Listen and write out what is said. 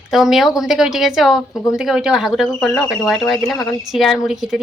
তো মেয়েও ঘুম থেকে উঠে গেছে, ও ঘুম থেকে উঠে হাগু টাগু করলো, ওকে ধোয়া টোয়াই দিলাম। এখন চিড়া আর মুড়ি খেতে।